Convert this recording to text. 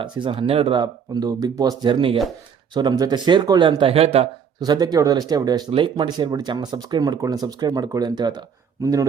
Season 12ರ ಒಂದು big boss ಜರ್ನಿಗೆ. So ನಮ್ಮ ಜೊತೆ ಸೇರ್ಕೊಳ್ಳಿ ಅಂತ ಹೇಳ್ತಾ, ಸೊ ಸದ್ಯಕ್ಕೆ ವಿಡಿಯೋದಲ್ಲಿ ಅಷ್ಟೇ. ವಿಡಿಯೋ ಅಷ್ಟು ಲೈಕ್ ಮಾಡಿ, ಶೇರ್ ಮಾಡಿ, ಚಾನಲ್ ಸಬ್ಸ್ಕ್ರೈಬ್ ಮಾಡ್ಕೊಳ್ಳಿ ಅಂತ ಹೇಳ್ತಾ ಮುಂದಿನ.